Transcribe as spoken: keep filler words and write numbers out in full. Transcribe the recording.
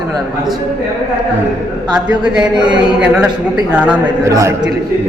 അഭിനയിച്ചു. ആദ്യമൊക്കെ ഞാൻ ഈ ഞങ്ങളുടെ ഷൂട്ടിംഗ് കാണാൻ വരുന്നു സെറ്റിൽ.